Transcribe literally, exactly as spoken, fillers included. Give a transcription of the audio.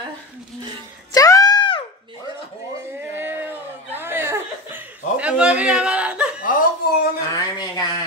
Tchau! Meu Deus, olha. Ó o Eu vou ficar falando. Ó o bullying. Ai, amiga.